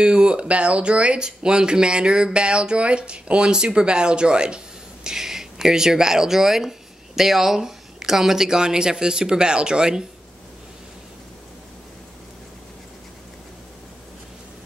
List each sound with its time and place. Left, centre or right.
0.0 s speech: right
5.0 s speech: centre